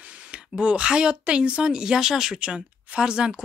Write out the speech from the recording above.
Bu hayotda inson yashash uchun farzand.